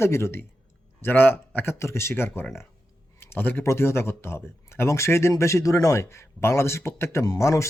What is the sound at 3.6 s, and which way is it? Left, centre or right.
Speech, left.